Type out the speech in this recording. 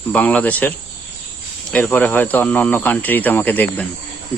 বাংলাদেশের। এরপরে হয়তো অন্য অন্য কান্ট্রিতে আমাকে দেখবেন।